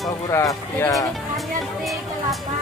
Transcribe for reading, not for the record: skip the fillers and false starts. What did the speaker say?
Buras, ya. Jadi ini hanya dari kelapa.